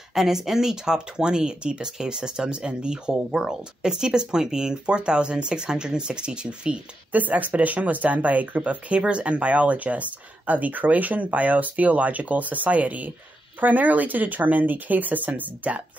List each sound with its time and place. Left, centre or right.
0.1 s speech: centre
7.1 s speech: right